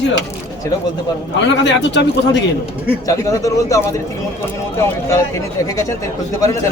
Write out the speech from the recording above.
সেটাও বলতে পারবো না। আপনার কাছে এত চাবি কোথা থেকে এলো? চাবি কথা তো বলতে আমাদের তৃণমূল কর্মীর মধ্যে আমাকে তারা তিনি দেখে গেছেন, তিনি খুলতে পারেন না।